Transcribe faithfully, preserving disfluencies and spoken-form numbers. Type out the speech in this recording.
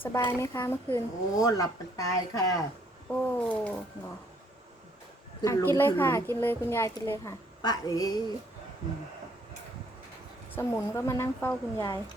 สบายไหมคะเมื่อคืน โอ้หลับกันตายค่ะ โอ้เนาะ ขึ้นลง อ่ะกินเลยค่ะ ขึ้นลง กินเลยคุณยายกินเลยค่ะ ป้าเอ๋ สมุนก็มานั่งเฝ้าคุณยาย